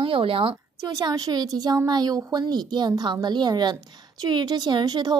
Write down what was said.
友良，就像是即将迈入婚礼殿堂的恋人。据知情人士透。